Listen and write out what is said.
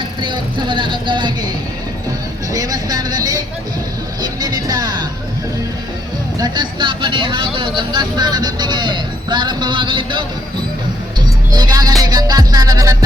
ಉತ್ಸವದ ಅಂಗವಾಗಿ ದೇವಸ್ಥಾನದಲ್ಲಿ ಇಂದಿನಿಂದ ಘಟಸ್ಥಾಪನೆ ಹಾಗೂ ಗಂಗಾ ಸ್ನಾನದೊಂದಿಗೆ ಪ್ರಾರಂಭವಾಗಲಿದ್ದು, ಈಗಾಗಲೇ ಗಂಗಾ ಸ್ನಾನದ ನಂತರ.